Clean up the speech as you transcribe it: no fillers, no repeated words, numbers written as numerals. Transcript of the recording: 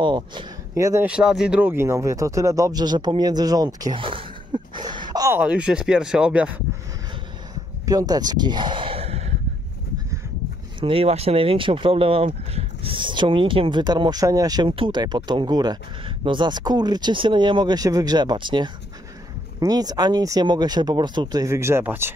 Jeden ślad i drugi, no mówię, to tyle dobrze, że pomiędzy rządkiem. O, już jest pierwszy objaw piąteczki. No i właśnie największy problem mam z ciągnikiem wytarmoszenia się tutaj, pod tą górę. No za skurczysyna nie mogę się wygrzebać, nie? Nic a nic nie mogę się po prostu tutaj wygrzebać.